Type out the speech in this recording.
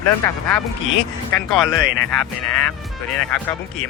เริ่มจากสภาพบุ้งกีกันก่อนเลยนะครับนี่นะตัวนี้นะครับก็บุ้งกี